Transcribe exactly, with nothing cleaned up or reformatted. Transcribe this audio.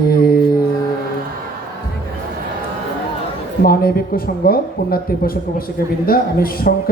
মাননীয় ভিক্ষু সংঘ, পুণ্যার্থী উপাসক উপাসিকা বৃন্দ, আমি।